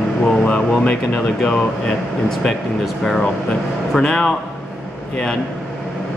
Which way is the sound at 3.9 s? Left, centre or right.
Centre.